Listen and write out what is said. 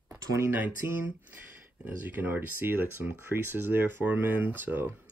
2019. And as you can already see, like some creases there forming. So